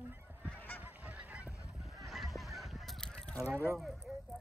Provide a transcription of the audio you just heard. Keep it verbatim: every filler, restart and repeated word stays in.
Let them go.